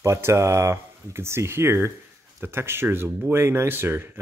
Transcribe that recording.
But you can see here, the texture is way nicer.